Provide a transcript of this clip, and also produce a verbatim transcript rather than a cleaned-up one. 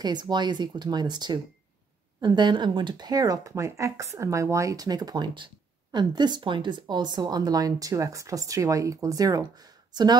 Case y is equal to minus two. And then I'm going to pair up my x and my y to make a point. And this point is also on the line two x plus three y equals zero. So now